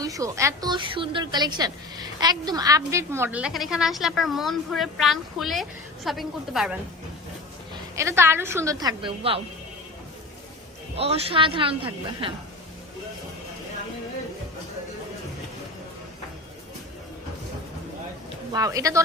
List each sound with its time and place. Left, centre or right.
0.0 s a woman's voice: centre
7.9 s a woman's voice: centre
10.9 s a woman's voice: centre
18.5 s a woman's voice: centre